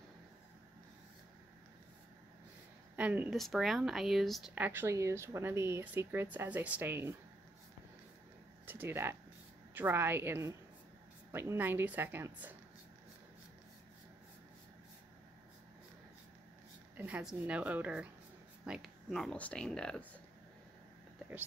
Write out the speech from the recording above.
And this brown, I actually used one of the secrets as a stain to do that. Dry in like 90 seconds and has no odor like normal stain does. But there's